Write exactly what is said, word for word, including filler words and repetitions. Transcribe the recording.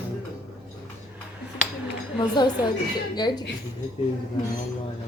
Nazar saati gerçekten. Hep benim gibi ha, vallahi.